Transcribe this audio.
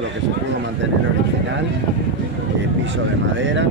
Lo que se pudo mantener original, piso de madera.